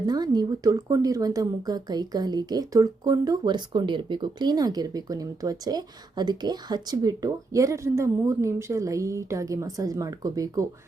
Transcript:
ನೀವು ತೊಳ್ಕೊಂಡಿರುವಂಥ ಮುಖ, ಕೈಕಾಲಿಗೆ ತೊಳ್ಕೊಂಡು ಒರೆಸ್ಕೊಂಡಿರಬೇಕು, ಕ್ಲೀನಾಗಿರಬೇಕು ನಿಮ್ಮ ತ್ವಚೆ. ಅದಕ್ಕೆ ಹಚ್ಚಿಬಿಟ್ಟು 2ರಿಂದ 3 ನಿಮಿಷ ಲೈಟಾಗಿ ಮಸಾಜ್ ಮಾಡ್ಕೋಬೇಕು.